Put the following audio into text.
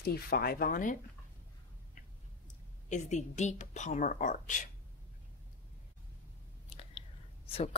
65 on it is the deep palmar arch. So